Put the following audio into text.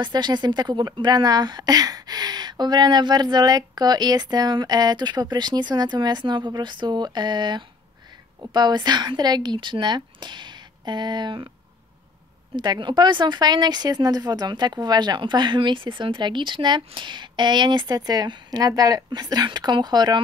Strasznie jestem tak ubrana bardzo lekko i jestem tuż po prysznicu, natomiast no po prostu upały są tragiczne. Tak, no, upały są fajne, jak się jest nad wodą, tak uważam. Upały w mieście są tragiczne. Ja niestety nadal z rączką chorą.